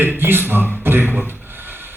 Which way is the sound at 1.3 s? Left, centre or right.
Right.